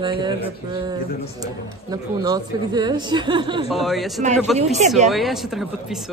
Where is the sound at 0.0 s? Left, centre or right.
Centre.